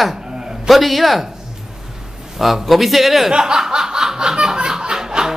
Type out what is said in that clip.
Kau dirilah. Ha, kau bisik kat dia.